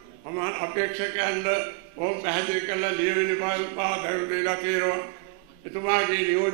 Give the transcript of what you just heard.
සමහර අපේක්ෂකයන්ට බොහොම පැහැදිලි කරලා ලියවිලි පවා දැනුම් දීලා තියෙනවා. එතුමාගේ නියෝජ්‍ය.